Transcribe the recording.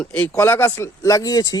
এই কলা গাছ লাগিয়েছি।